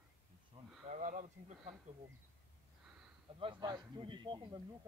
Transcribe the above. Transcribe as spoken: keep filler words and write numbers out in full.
Schon. Ja, er hat aber zum Glück Hand gehoben. Also weißt du, war so wie vorhin beim Luca.